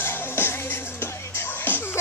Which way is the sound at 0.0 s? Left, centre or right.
Left.